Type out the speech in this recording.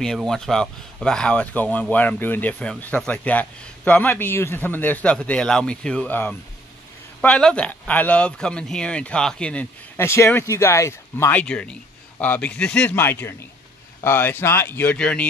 Me every once in a while about how it's going, what I'm doing different, stuff like that. So I might be using some of their stuff if they allow me to. But I love that. I love coming here and talking and sharing with you guys my journey, because this is my journey. It's not your journey.